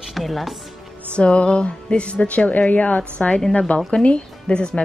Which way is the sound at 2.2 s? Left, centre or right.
Left.